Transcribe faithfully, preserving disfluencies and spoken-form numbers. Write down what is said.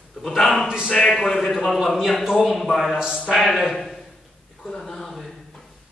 Dopo tanti secoli avete trovato la mia tomba e la stele e quella nave.